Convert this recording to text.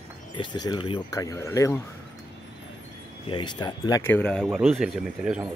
Este es el río Cañaveralejo. Y ahí está la quebrada Guarús, el cementerio de San